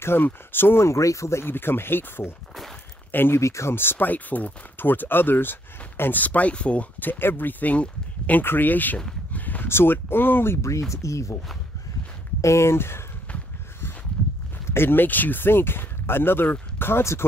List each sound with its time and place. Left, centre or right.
0.0 s speech: left
0.8 s speech: left
1.4 s speech: left
3.3 s speech: left
3.7 s speech: left
7.0 s speech: left
9.3 s a sound: left
9.7 s speech: left
10.9 s speech: left
12.4 s speech: left
14.7 s speech: left